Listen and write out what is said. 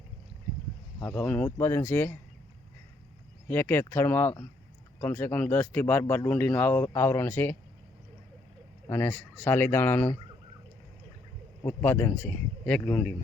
આ ઘઉંનું ઉત્પાદન છે. એક એક થળમાં કમસે કમ 10થી 12 12 ડુંડીનું આવરણ છે અને સાલી દાણાનું ઉત્પાદન છે એક ડુંડીમાં.